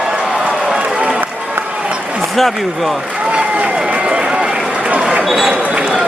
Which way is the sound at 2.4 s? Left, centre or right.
Centre.